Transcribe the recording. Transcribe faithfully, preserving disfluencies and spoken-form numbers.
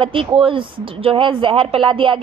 को जो है जहर पिला दिया।